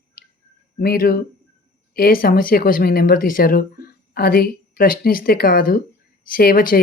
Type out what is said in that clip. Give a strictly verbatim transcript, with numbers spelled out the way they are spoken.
మీరు ఏ సమస్య కోసం ఈ నెంబర్ తీశారు? అది ప్రశ్నిస్తే కాదు, సేవ.